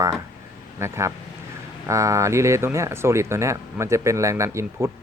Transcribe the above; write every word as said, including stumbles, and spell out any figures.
นะครับ รีเลย์ตรงเนี้ย solid ตัวเนี้ยมันจะเป็นแรงดัน input.